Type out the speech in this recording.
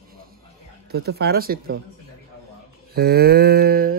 Tuh virus itu.